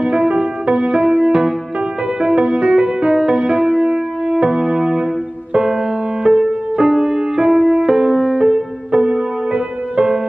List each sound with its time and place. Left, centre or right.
0.0 s music: right
8.4 s music: right